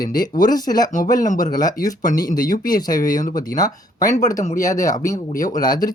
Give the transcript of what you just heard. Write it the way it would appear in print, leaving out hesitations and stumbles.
ஒரு சில mobile நம்பர்களை use பண்ணி இந்த யூபிஐ சேவையை வந்து பார்த்தீங்கன்னா பயன்படுத்த முடியாது அப்படிங்கக்கூடிய ஒரு அதிர்ச்சி.